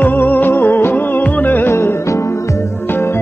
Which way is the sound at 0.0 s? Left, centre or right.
Left.